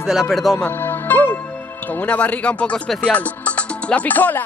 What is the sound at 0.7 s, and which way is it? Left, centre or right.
Music, left.